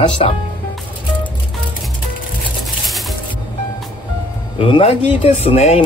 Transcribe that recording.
ました。うなぎですね。